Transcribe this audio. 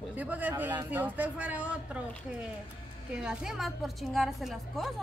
Sí, porque si usted fuera otro que así más por chingarse las cosas.